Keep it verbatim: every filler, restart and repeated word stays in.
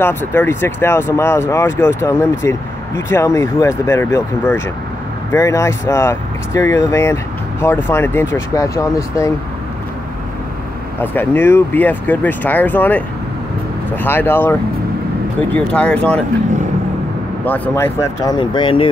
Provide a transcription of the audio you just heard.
Stops at thirty-six thousand miles and ours goes to unlimited. You tell me who has the better built conversion. Very nice uh, exterior of the van. Hard to find a dent or scratch on this thing. Uh, it's got new B F Goodrich tires on it. So high dollar Goodyear tires on it. Lots of life left on them, brand new.